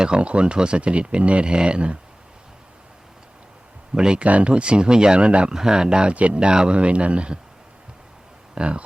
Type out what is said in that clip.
ของคนโทสะจริตเป็นแน่แท้นะ บริการทุกสิ่งทุกอย่างระดับ5 ดาว 7 ดาวไปนั้นนะ